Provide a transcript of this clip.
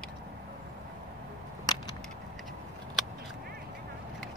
เก็บง่ายนะคะ